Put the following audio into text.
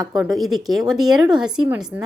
ಹಾಕ್ಕೊಂಡು ಇದಕ್ಕೆ ಒಂದು 2 ಹಸಿ ಮೆಣಸನ್ನ.